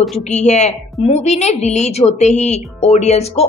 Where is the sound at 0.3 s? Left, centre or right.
Left.